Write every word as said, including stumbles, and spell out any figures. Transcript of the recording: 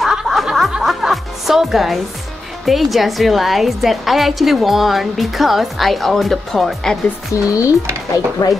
So guys, they just realized that I actually won because I own the port at the sea, like right.